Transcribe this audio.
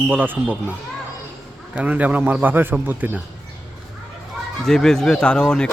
বলা সম্ভব না, কারণ এটা আমার বাপের সম্পত্তি না, যে বেচবে তারও অনেক।